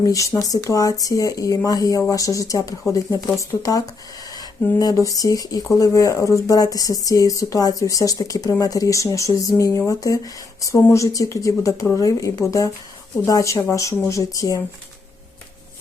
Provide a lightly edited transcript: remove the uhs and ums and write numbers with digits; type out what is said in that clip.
Кармічна ситуація, і магія у ваше життя приходить не просто так, не до всіх. І коли ви розберетеся з цією ситуацією, все ж таки приймете рішення щось змінювати в своєму житті, тоді буде прорив і буде удача в вашому житті.